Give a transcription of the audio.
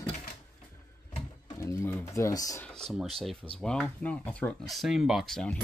And move this somewhere safe as well. No, I'll throw it in the same box down here.